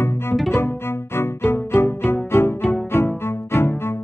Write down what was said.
(no speech)